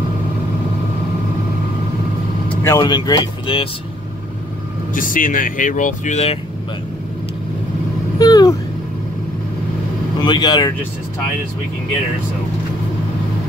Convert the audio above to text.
That would have been great for this. Just seeing that hay roll through there, but whew. And we got her just as tight as we can get her, so.